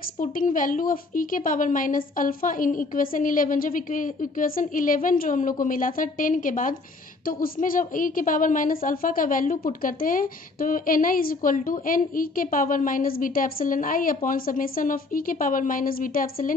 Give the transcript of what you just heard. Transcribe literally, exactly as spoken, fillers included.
Putting value of e के power minus alpha in equation eleven. जब equation eleven जो हम लोग को मिला था टेन के बाद, तो उसमें जब ई के power minus alpha का वैल्यू पुट करते हैं तो N I is equal to N e के power minus beta epsilon i upon summation of e के power minus beta epsilon.